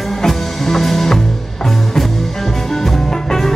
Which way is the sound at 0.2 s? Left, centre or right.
Centre.